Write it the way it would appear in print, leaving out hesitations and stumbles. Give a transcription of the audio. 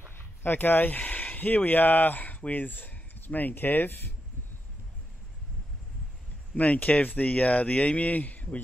Okay, here we are with, it's me and Kev. Me and Kev, the emu. We